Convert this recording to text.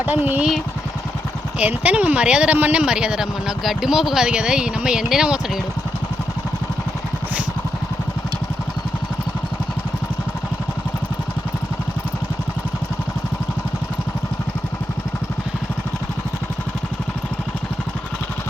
నీ ఎంతైనా మర్యాద రమ్మన్నే మర్యాద రమ్మన్నా, గడ్డి మోపు కాదు కదా ఈయనమ్మ, ఎండైనా మోస్తాడు వీడు.